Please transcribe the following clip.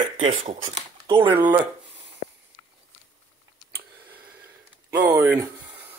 Keskukset tulille. Noin.